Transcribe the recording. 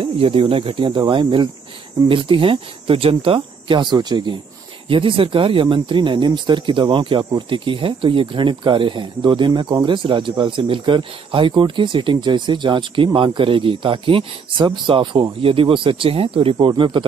यदि उन्हें घटिया दवाएं मिलती हैं तो जनता क्या सोचेगी? यदि सरकार या मंत्री ने निम्न स्तर की दवाओं की आपूर्ति की है तो ये घृणित कार्य है। 2 दिन में कांग्रेस राज्यपाल से मिलकर हाईकोर्ट के सिटिंग जज से जांच की मांग करेगी ताकि सब साफ हो। यदि वो सच्चे हैं तो रिपोर्ट में पता।